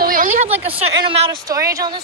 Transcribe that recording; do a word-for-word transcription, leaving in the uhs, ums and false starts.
So we only have like a certain amount of storage on this.